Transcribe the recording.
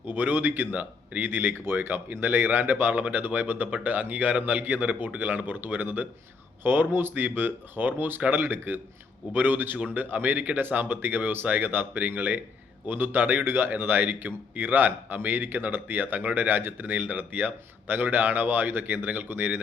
ഉപരോധിക്കുന്ന രീതിയിലേക്ക് പോയേക്കാം. ഇന്നലെ ഇറാന്റെ പാർലമെന്റ് അതുമായി ബന്ധപ്പെട്ട് അംഗീകാരം നൽകിയെന്ന റിപ്പോർട്ടുകളാണ് പുറത്തു വരുന്നത്. ഹോർമൂസ് ദ്വീപ്, ഹോർമൂസ് കടലിടുക്ക് ഉപരോധിച്ചുകൊണ്ട് അമേരിക്കയുടെ സാമ്പത്തിക വ്യവസായിക താത്പര്യങ്ങളെ ഒന്ന് തടയിടുക എന്നതായിരിക്കും ഇറാൻ അമേരിക്ക നടത്തിയ, തങ്ങളുടെ രാജ്യത്തിന് നേരിൽ നടത്തിയ, തങ്ങളുടെ ആണവായുധ കേന്ദ്രങ്ങൾക്കു നേരെ.